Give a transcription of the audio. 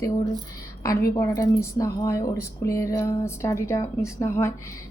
ওর আরবি পড়াটা মিস না হয়, ওর স্কুলের স্টাডিটা মিস না হয়।